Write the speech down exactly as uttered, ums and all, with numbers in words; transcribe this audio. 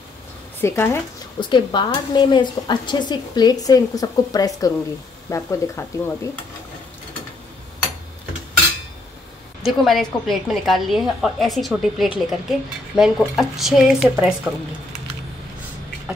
सेका है। उसके बाद में मैं इसको अच्छे से प्लेट से इनको सबको प्रेस करूँगी। मैं आपको दिखाती हूँ अभी। देखो मैंने इसको प्लेट में निकाल लिए है और ऐसी छोटी प्लेट लेकर के मैं इनको अच्छे से प्रेस करूँगी।